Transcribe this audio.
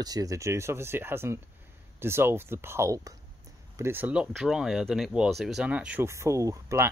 Of the juice, obviously it hasn't dissolved the pulp, but it's a lot drier than it was. It was an actual full black.